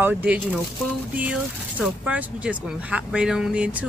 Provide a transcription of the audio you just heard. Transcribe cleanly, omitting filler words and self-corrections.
All digital food deals. So first, we just gonna hop right on into